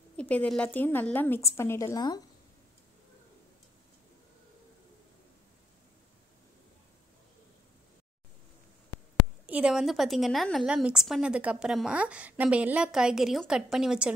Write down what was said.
இப்போ இது எல்லாத்தையும் நல்லா மிக்ஸ் பண்ணிடலாம். இதை வந்து பார்த்திங்கன்னா நல்லா மிக்ஸ் பண்ணதுக்கப்புறமா நம்ம எல்லா காய்கறியும் கட் பண்ணி வச்சிடணும்.